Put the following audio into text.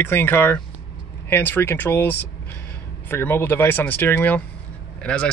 Clean car, hands-free controls for your mobile device on the steering wheel. And as I